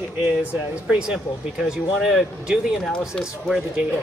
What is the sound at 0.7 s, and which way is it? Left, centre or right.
Speech, centre.